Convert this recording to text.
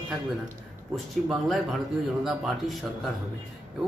থাকবে না। পশ্চিমবাংলায় ভারতীয় জনতা পার্টির সরকার হবে এবং।